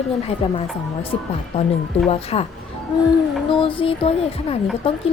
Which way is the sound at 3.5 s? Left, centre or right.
Centre.